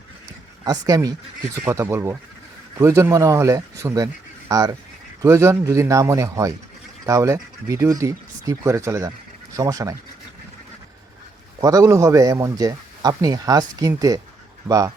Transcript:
আজকে আমি কিছু কথা বলবো, প্রয়োজন মনে হলে শুনবেন, আর প্রয়োজন যদি না মনে হয় তাহলে ভিডিওটি স্কিপ করে চলে যান, সমস্যা নাই। কথাগুলো হবে এমন যে আপনি হাঁস কিনতে বা